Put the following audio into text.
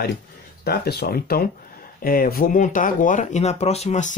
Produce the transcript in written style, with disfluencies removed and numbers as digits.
Tá, pessoal? Então, vou montar agora e na próxima